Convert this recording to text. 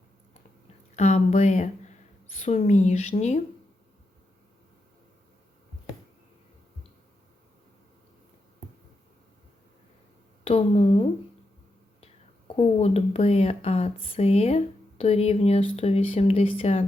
АБ суміжні, тому кут БАЦ дорівнює 180.